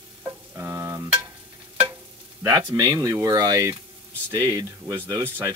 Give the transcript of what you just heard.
That's mainly where I stayed, was those types.